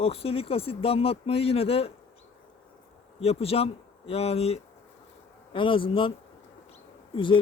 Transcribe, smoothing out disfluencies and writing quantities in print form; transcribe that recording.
Oksalik asit damlatmayı yine de yapacağım. Yani en azından üzeri.